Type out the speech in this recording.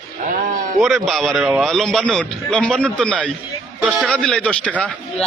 ওরে বাবা রে বাবা, লম্বা নোট, লম্বা নোট তো নাই। 10 টাকা দিলাই, 10 টাকা।